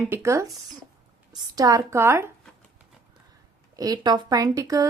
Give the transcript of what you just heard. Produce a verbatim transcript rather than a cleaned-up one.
Pentacles, Star card, Eight of Pentacles.